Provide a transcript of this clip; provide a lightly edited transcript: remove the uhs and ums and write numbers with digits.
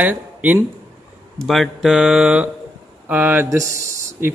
In, but this if